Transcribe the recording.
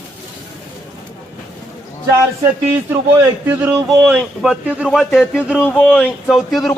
430 रुपये, 31 रुपये, 32 रुपये, 33 रुपये, 34 रुपये.